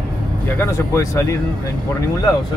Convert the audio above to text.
Y acá no se puede salir por ningún lado.